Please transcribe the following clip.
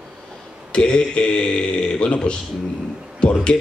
Que, bueno, pues, ¿por qué?